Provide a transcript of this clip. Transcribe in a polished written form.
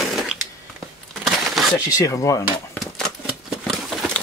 Let's actually see if I'm right or not.